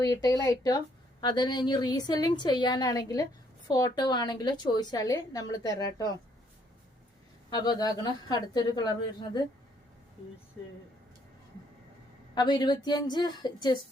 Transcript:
Retail ആയിട്ടോ അതിന് ഇനി റീസെല്ലിങ് ചെയ്യാനാണെങ്കിൽ ഫോട്ടോ ആണെങ്കിലോ ചോദിച്ചാൽ നമ്മൾ തരാട്ടോ. അപ്പൊ ഇതാകണം അടുത്തൊരു കളർ വരുന്നത്. അപ്പൊ 25 ചെസ്റ്റ്.